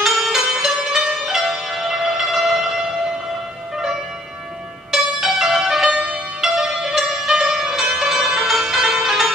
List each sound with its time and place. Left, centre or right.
0.0 s zither: centre
3.7 s music: centre
5.9 s zither: centre